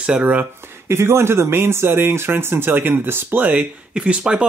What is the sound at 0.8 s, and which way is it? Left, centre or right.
Speech, right.